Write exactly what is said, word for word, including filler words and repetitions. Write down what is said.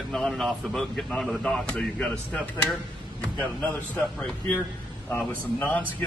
Getting on and off the boat and getting onto the dock. So you've got a step there. You've got another step right here uh, with some non-skid.